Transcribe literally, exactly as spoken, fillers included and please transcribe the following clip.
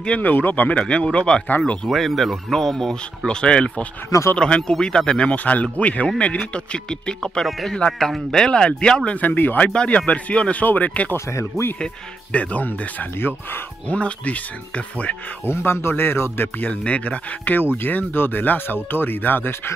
Aquí en Europa, mira, aquí en Europa están los duendes, los gnomos, los elfos. Nosotros en Cubita tenemos al güije, un negrito chiquitico, pero que es la candela del diablo encendido. Hay varias versiones sobre qué cosa es el güije, de dónde salió. Unos dicen que fue un bandolero de piel negra que, huyendo de las autoridades,